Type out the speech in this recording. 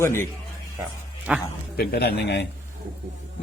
พื่อนอีก ครับ เป็นไปได้ยังไง